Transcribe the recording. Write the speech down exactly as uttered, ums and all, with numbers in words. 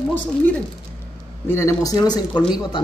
Hermosos, miren. Miren, emocionense conmigo también.